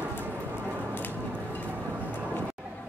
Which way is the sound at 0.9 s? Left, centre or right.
Left.